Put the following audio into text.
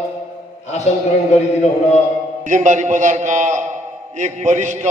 आसन ग्रहण गरिदिन हुन बिजनबारी बजारका एक वरिष्ठ।